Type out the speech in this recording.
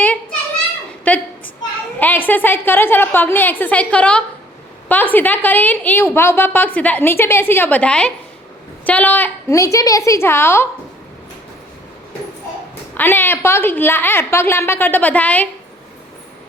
તો એક્સરસાઇઝ કરો. ચલો, પગની એક્સરસાઇઝ કરો. પગ સીધા કરીને એ ઊભા ઊભા પગ સીધા. નીચે બેસી જાઓ બધાએ. ચલો, નીચે બેસી જાઓ અને પગ લાંબા કરી દો બધાએ.